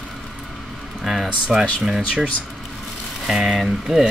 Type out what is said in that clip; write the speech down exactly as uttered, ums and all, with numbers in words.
uh, slash miniatures, and this.